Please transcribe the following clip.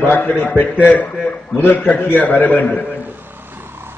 வாக்களை பெற்ற முதல் கட்சியாக வர வேண்டும்.